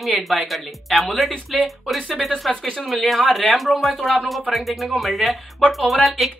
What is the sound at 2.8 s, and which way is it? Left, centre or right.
Speech, centre.